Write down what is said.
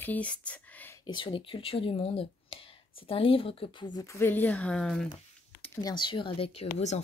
Christ et sur les cultures du monde. C'est un livre que vous pouvez lire bien sûr avec vos enfants.